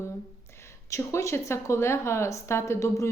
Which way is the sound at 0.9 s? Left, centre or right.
Left.